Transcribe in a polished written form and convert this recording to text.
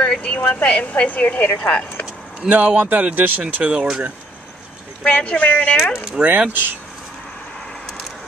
Or do you want that in place of your tater tots? No, I want that addition to the order. Ranch or marinara? Ranch.